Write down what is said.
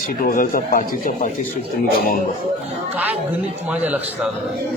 Seat वगैरे तर पाचीच्या पाचही सीट तुम्ही गमावून बसला. काय गणित माझ्या लक्षात आलं नाही.